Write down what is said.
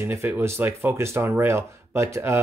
if it was like focused on rail. But